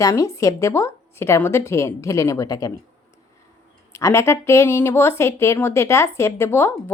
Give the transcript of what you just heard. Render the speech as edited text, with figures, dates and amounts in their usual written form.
আমি শেপ দেবো, সেটার মধ্যে ঢেলে নেবো এটাকে। আমি একটা ট্রে নিয়ে নেবো, সেই ট্রের মধ্যে এটা শেপ দেবো।